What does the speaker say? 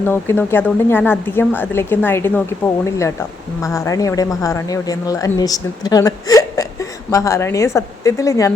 നോക്കി നോക്കി. അതുകൊണ്ട് ഞാൻ അധികം അതിലേക്കൊന്നും ID നോക്കി പോകണില്ല കേട്ടോ. മഹാറാണി എവിടെ, മഹാറാണി എവിടെ എന്നുള്ള അന്വേഷണത്തിലാണ്. മഹാറാണിയെ സത്യത്തിൽ ഞാൻ